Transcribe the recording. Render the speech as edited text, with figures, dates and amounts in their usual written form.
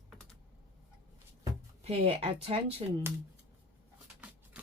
Pay attention.